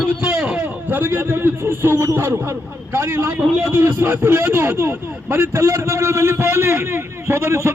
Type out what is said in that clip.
జరిగేది చూస్తూ ఉంటారు. కానీ లాభం లేదు, విశ్రాంతి లేదు. మరి తెల్లారి దగ్గర వెళ్ళిపోవాలి. సోదరి.